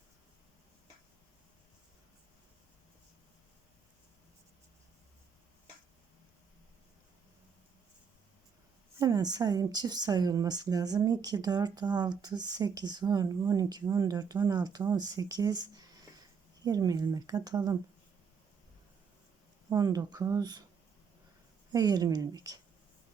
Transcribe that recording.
Hemen sayayım, çift sayı olması lazım. 2, 4, 6, 8, 10, 12, 14, 16, 18, 20 ilmek atalım. 19 ve 20 ilmek.